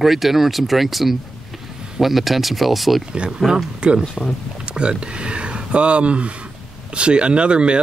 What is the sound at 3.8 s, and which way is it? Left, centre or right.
Speech, right.